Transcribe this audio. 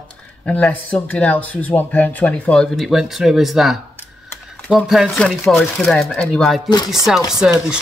Unless something else was £1.25 and it went through as that. £1.25 for them anyway. Bloody self-service.